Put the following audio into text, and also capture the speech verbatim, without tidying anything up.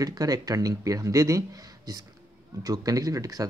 कर एक turning pair हम दे दें जिस जो कंडक्टर के साथ।